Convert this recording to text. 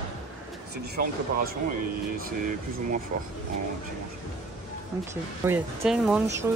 C'est différentes préparations et c'est plus ou moins fort en piment. Ok. Oh, il y a tellement de choses.